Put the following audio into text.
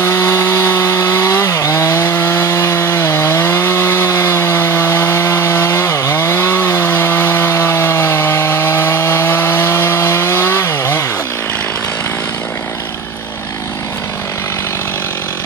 (no speech)